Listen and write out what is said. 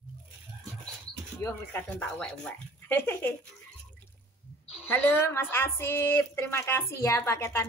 Yo wis kadung tak wek-wek. Halo Mas Asip, terima kasih ya paketan.